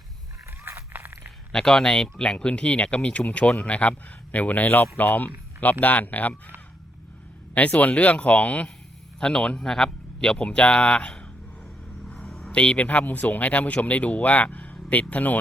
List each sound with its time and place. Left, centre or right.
0.6 s a sound: right
1.5 s speech: centre; by 6.3 s left
7.5 s speech: left
12.0 s vehicle: centre
12.5 s speech: centre